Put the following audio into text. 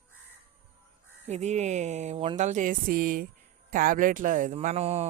ఇది ఉండలు చేసి ట్యాబ్లెట్లు మనం.